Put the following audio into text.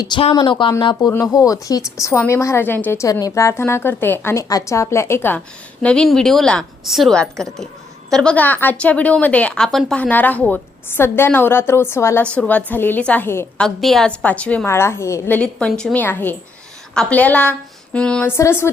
इच्छा मनोकामना पूर्ण होत हीच स्वामी महाराजांच्या चरणी प्रार्थना करते आणि आजच्या आपल्या एका नवीन व्हिडिओला सुरुवात करते. तर बघा, आजच्या व्हिडिओमध्ये आपण पाहणार आहोत, सध्या नवरात्र उत्सवाला सुरुवात झालेलीच आहे. अगदी आज पाचवी माळ आहे, ललित पंचमी आहे. आपल्याला सरस्वती.